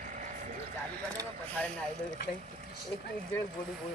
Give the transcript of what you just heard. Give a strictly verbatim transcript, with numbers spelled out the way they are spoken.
ચાલુ કરે ને પથારે નાઈ દઉં એટલે એક એક જોડે ગોડું.